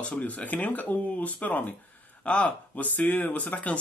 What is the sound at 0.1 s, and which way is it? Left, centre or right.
Speech, left.